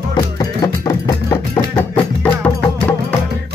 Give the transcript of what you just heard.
(no speech)